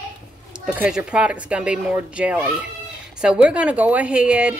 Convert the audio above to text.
because your product's going to be more jelly. So we're going to go ahead.